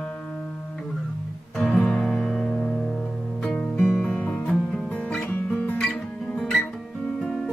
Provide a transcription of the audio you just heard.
(no speech)